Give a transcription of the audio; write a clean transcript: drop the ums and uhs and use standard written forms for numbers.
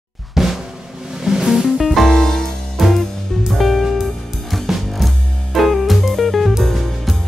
(no speech)